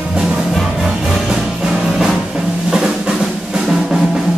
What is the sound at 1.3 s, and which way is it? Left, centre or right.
Music, centre.